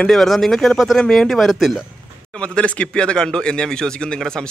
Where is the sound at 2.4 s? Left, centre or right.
Left.